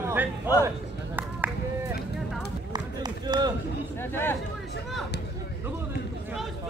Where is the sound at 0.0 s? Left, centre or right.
Centre.